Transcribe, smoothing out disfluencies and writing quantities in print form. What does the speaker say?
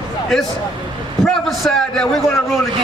It's prophesied that we're going to rule again.